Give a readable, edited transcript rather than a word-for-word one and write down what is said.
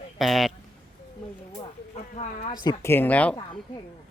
8 ไม่รู้อ่ะเอาพา 10เข่งแล้ว สามเข่งอะ